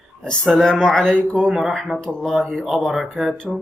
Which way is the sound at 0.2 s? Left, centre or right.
Centre.